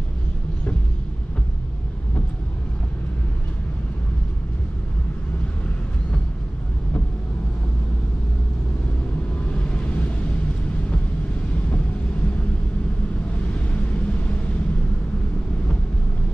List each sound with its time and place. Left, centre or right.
9.5 s vehicle: left
13.5 s vehicle: left